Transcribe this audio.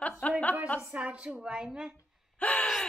Joj Bože, sačuvaj me.